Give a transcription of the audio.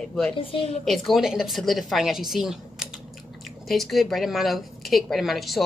But it's going to end up solidifying, as you see. Tastes good, right amount of kick, right amount of salt.